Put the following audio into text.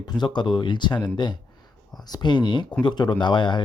분석과도 일치하는데 스페인이 공격적으로 나와야 할